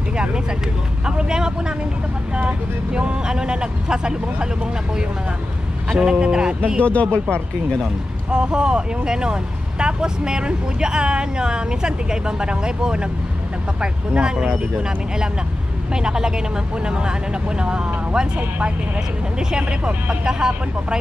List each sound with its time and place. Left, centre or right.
0.1 s vehicle: right
1.0 s speech: centre
5.9 s speech: centre
6.8 s speech: left
7.8 s speech: right